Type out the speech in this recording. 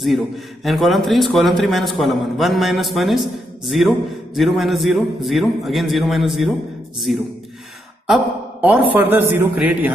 0, and column 3 is column 3 minus column 1, 1 minus 1 is 0, 0 minus 0 0, again 0 minus 0 0। अब और further zero create.